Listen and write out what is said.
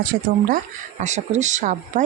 আছো তোমরা? আশা করি সবাই।